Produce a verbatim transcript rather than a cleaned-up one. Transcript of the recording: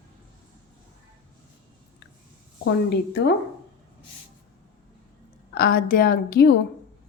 ಕೊಂಡಿತು. ಆದಾಗ್ಯೂ.